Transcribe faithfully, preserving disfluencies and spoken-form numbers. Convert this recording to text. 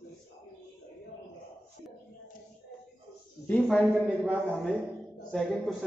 D find करने के बाद हमें सेकंड क्वेश्चन।